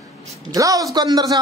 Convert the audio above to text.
जलाओ उसको अंदर से।